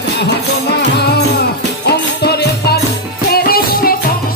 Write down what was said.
অন্তরে তার।